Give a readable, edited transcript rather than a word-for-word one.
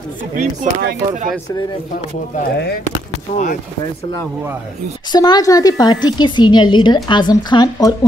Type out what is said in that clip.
Supreme court जाएंगे और फैसले में फर्क होता है, आज फैसला हुआ है। समाजवादी पार्टी के सीनियर लीडर आजम खान और।